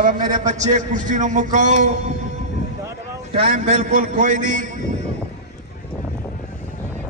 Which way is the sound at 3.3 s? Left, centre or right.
Right.